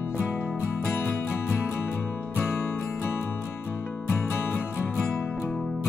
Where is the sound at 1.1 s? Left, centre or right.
Left.